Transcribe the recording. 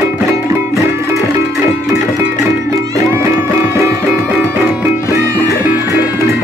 (no speech)